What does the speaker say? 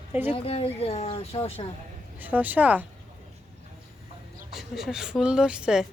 এই যে শশা, শশা, শশার ফুল ধরছে।